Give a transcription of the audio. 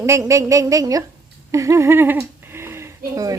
เด้งเด้งเด้งเด้งอยู่ โอ้ย